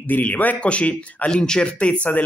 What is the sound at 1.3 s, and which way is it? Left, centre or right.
Speech, centre.